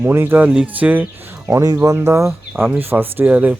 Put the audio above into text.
মনিকা লিখছে, অনির্বাণদা আমি ফার্স্ট ইয়ারে।